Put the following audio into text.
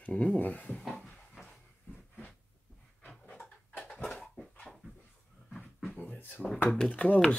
Let's look a bit closer.